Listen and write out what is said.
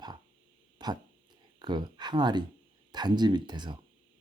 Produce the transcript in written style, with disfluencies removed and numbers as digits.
Pot, 그 항아리 단지 밑에서.